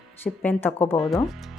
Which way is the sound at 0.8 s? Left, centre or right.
Centre.